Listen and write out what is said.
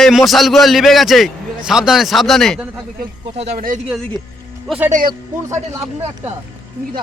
এই মশালগুলো লিভে গেছে, সাবধানে সাবধানে। সাবধানে থাকবে, কেউ কোথাও যাবে না। এদিকে এদিকে, ও সাইডে, কোন সাইডে লাগলো একটা, তুমি কি?